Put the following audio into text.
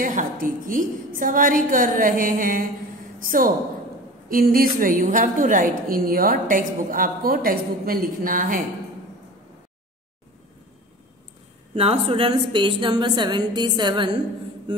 हाथी की सवारी कर रहे हैं। So in this way you have to write in your text book. आपको टेक्स्ट बुक में लिखना है। Now students, page number 77.